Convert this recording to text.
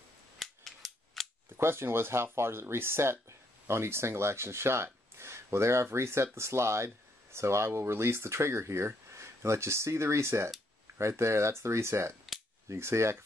The question was, how far does it reset on each single action shot? Well, there I've reset the slide, so I will release the trigger here and let you see the reset. Right there, that's the reset. You can see I can